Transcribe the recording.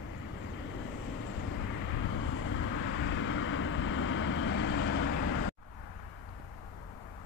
(no speech)